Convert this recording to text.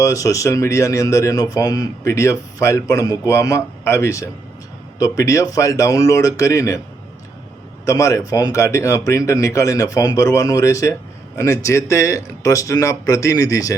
Social મીડિયાની અંદર એનું form PDF file પણ મૂકવામાં આવી છે. તો PDF file download કરીને તમારે ફોર્મ કાઢી, પ્રિન્ટ નીકાળીને ફોર્મ ભરવાનું રહેશે અને જે તે ટ્રસ્ટના પ્રતિનિધિ છે.